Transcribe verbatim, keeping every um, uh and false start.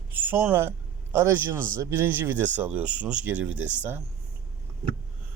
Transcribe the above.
Sonra aracınızı birinci vitese alıyorsunuz geri vitesten.